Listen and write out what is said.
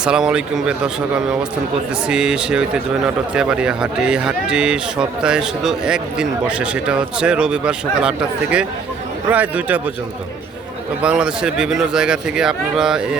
সালাম আলাইকুম দর্শক, আমি অবস্থান করতেছি সে ঐতিহ্যবাহী নাটোর তেবাড়িয়া হাটে। এই হাটটি সপ্তাহে শুধু একদিন বসে, সেটা হচ্ছে রবিবার সকাল 8টা থেকে প্রায় 2টা পর্যন্ত। তো বাংলাদেশের বিভিন্ন জায়গা থেকে আপনারা